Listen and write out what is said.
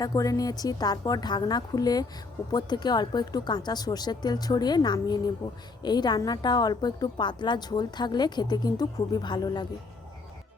করে নিয়েছি। তারপর ঢাকনা খুলে উপর থেকে অল্প একটু কাঁচা সর্ষের তেল ছড়িয়ে নামিয়ে নেব। এই রান্নাটা অল্প একটু পাতলা ঝোল থাকলে খেতে কিন্তু খুবই ভালো লাগে।